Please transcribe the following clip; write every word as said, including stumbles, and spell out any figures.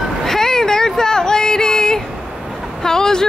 Hey, there's that lady. How was your